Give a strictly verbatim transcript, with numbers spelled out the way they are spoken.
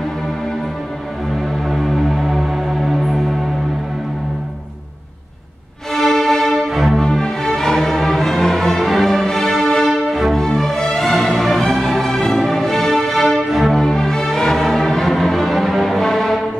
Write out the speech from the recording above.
(no speech)